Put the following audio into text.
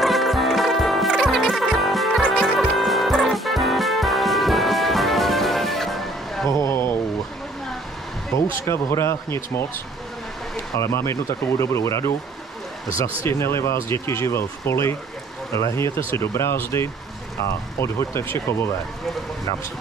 Oh, bouřka v horách nic moc, ale mám jednu takovou dobrou radu. Zastihne-li vás děti živel v poli, lehněte si do brázdy a odhoďte vše kovové. Například.